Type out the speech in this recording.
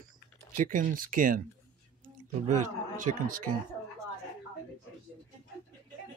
Chicken skin. A little bit of chicken skin.